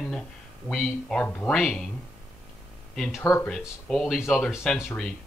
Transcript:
Our brain interprets all these other sensory